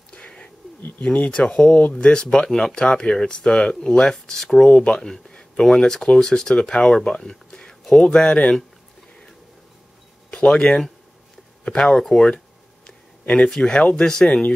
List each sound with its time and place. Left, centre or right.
1.0 s speech: left
1.3 s speech: centre
4.6 s speech: left
10.4 s speech: centre
13.2 s speech: left